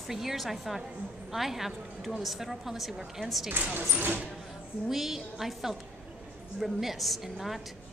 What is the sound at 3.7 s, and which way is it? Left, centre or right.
Speech, right.